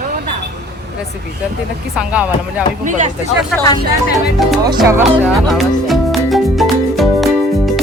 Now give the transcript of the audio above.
Recipe, तर ते नक्की सांगा आम्हाला, म्हणजे आम्ही पण बनवू तशी. कांदा, टोमॅटो. अवश्य अवश्य अवश्य.